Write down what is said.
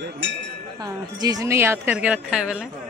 हाँ, जीजू ने याद करके रखा है पहले।